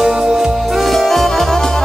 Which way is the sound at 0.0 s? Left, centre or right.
Centre.